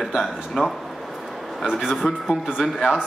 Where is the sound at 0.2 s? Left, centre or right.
Centre.